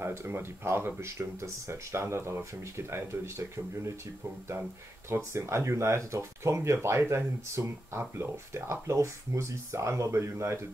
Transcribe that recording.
Halt immer die Paare bestimmt, das ist halt Standard, aber für mich geht eindeutig der Community-Punkt dann trotzdem an United. Doch kommen wir weiterhin zum Ablauf. Der Ablauf, muss ich sagen, war bei United